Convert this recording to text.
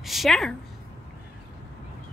Sure.